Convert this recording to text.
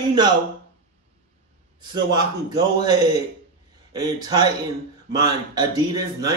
You know, so I can go ahead and tighten my Adidas.